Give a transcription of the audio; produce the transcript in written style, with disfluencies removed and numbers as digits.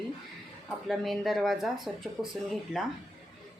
आपला मेन दरवाजा स्वच्छ पुसून घेतला.